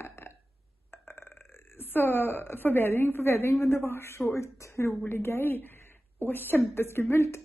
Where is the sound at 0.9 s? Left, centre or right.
Left.